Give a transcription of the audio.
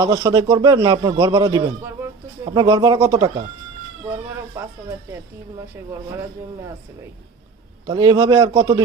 বাজার সদাই করবেন না আপনার ঘর ভাড়া দিবেন? আপনার ঘর ভাড়া কত টাকা? ঘর ভাড়া 5,000 টাকা, 3 মাসের ঘর ভাড়া জমে আছে ভাই। তাহলে এইভাবে আর কতদিন?